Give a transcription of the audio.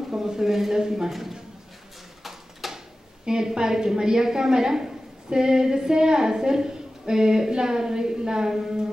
Como se ven en las imágenes. En el Parque María Cámara se desea hacer la